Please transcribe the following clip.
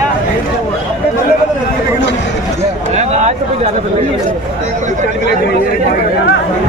आज तो कोई ज़्यादा।